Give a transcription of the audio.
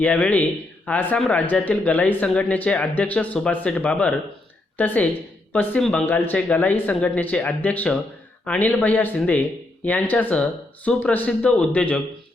यावेळी आसाम राज्यातील गलाई संघटनेचे अध्यक्ष सुभाष सेठ बाबर तसेच पश्चिम बंगालचे गलाई संघटनेचे अध्यक्ष अनिल भैया शिंदे यांच्यासह सुप्रसिद्ध उद्योजक.